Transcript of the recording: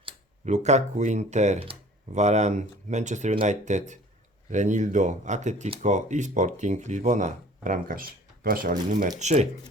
Lukaku Inter, Varane Manchester United, Reinildo Atletico i Sporting Lizbona. Bramkarz. Proszę, Oli, numer 3.